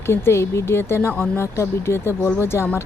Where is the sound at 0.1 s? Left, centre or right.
Left.